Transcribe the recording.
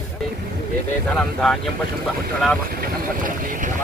ఏతే ధనం ధాన్యం పశుం బహుత్రలాభం.